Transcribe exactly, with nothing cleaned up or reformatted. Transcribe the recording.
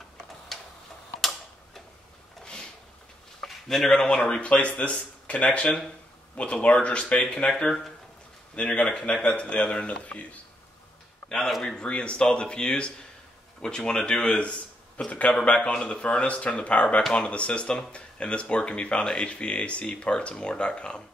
Then you're gonna wanna replace this connection with the larger spade connector. Then you're gonna connect that to the other end of the fuse. Now that we've reinstalled the fuse, what you wanna do is put the cover back onto the furnace, turn the power back onto the system, and this board can be found at H V A C parts and more dot com.